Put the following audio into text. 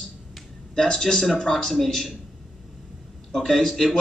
That's just an approximation. Okay, it